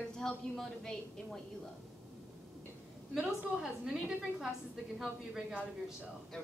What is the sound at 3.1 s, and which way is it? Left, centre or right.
A woman's voice, centre.